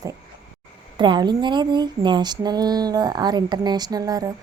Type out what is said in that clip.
Travelling అనేది national are international are.